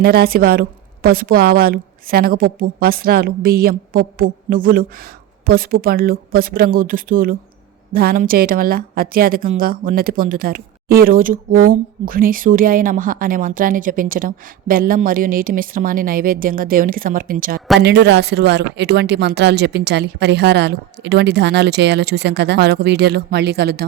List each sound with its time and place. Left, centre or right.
0.0 s a woman's voice: right